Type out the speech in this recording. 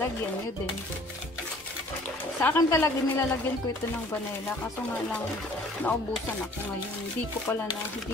Lagyan nyo din. Sa akin talaga nilalagyan ko ito ng vanilla. Kaso nga lang, naubusan ako ngayon. Hindi ko pala na, hindi.